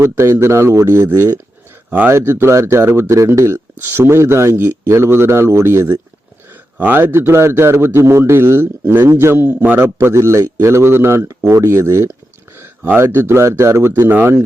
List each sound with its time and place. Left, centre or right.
0.0 s speech: right
12.5 s a sound: right
13.0 s speech: right